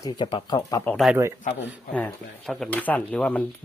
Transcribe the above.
ที่จะปรับเข้าปรับออกได้ด้วย ครับผม ถ้าเกิดมันสั้นหรือว่ามัน